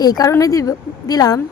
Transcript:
এই কারণে দিলাম।